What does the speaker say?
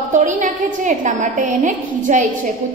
તોડી નાખે છે એટલા માટે એને ખીજાય છે.